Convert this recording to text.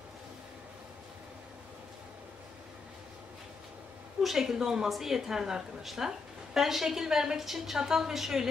Bu şekilde olması yeterli arkadaşlar. Ben şekil vermek için çatal ve şöyle